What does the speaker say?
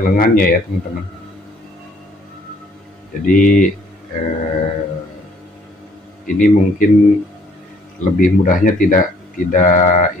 Lengannya ya teman-teman. Jadi ini mungkin lebih mudahnya tidak.